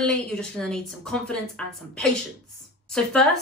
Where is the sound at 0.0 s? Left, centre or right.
Centre.